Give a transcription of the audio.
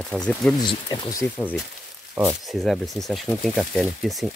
Fazer produzir, é que eu sei fazer. Ó, vocês abrem assim, vocês acham que não tem café, né? Porque assim,